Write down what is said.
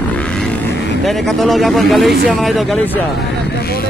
Then ikatulo gyapon Galicia mga idol, Galicia.